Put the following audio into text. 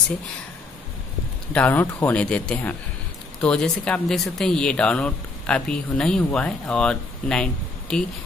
इसे डाउनलोड होने देते हैं। तो जैसे कि आप देख सकते हैं ये डाउनलोड अभी नहीं हुआ है और 90।